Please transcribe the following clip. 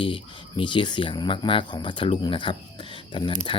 มีชื่อเสียงมาก ๆของพัทลุงนะครับ ตอนนั้นท่าน